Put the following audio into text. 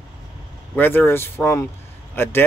Whether it's from a